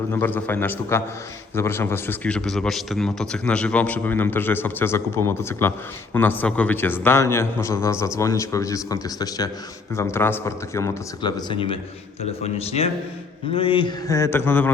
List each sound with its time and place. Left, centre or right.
0.1 s a man's voice: centre